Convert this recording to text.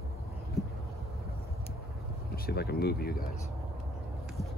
Let's see if I can move you guys.